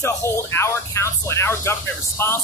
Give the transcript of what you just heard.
To hold our council and our government responsible.